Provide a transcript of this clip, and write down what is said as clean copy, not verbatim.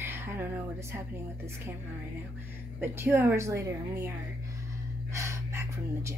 I don't know what is happening with this camera right now, but 2 hours later and we are back from the gym.